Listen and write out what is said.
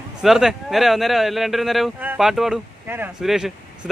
സിദ്ധാർത്ഥേ നേരെ നേരെ, എല്ലാം രണ്ടുപേരും നേരെ പാട്ട് പാടൂ. സുരേഷ്.